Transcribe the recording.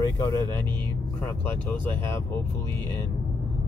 Break out of any current plateaus I have, hopefully in